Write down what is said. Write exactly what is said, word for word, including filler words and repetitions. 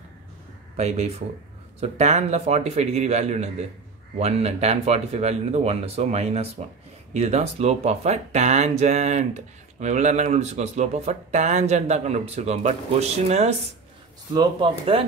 Pi by four. So Daniil forty five degree value என்னது? ஒன்று. Tan forty five value என்னது? ஒன்று. So minus one. இதுதான் slope of a tangent. நம்ம எவ்வளோ நேரம் கண்டுபிடிச்சிருக்கோம்? Slope of a tangent தான் கண்டுபிடிச்சிருக்கோம். But question is slope of the